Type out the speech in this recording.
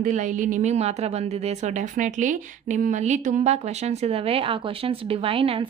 ಇಲ್ಲಿ ನಿಮಗೆ ಮಾತ್ರ ಬಂದಿದೆ. ಸೊ ಡೆಫಿನೆಟ್ಲಿ ನಿಮ್ಮಲ್ಲಿ ತುಂಬ ಕ್ವೆಶನ್ಸ್ ಇದ್ದಾವೆ. ಆ ಕ್ವೆಶನ್ಸ್ ಡಿವೈನ್.